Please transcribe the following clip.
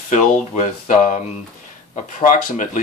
Filled with approximately